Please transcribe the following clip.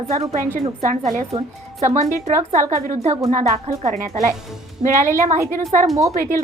हजार रुपयांचे नुकसान झाले असून संबंधित ट्रक चालकाविरुद्ध गुन्हा दाखल करण्यात आलाय. मिळालेल्या माहितीनुसार मोप येथील.